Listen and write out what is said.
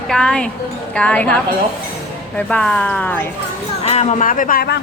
กาย กายครับ bye bye มามา bye bye บ้าง